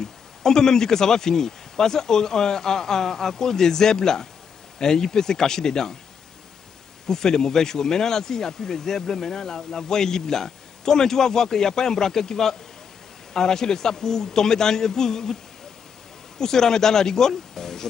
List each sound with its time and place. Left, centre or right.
0.0 s speech: centre
7.1 s speech: centre
16.3 s speech: centre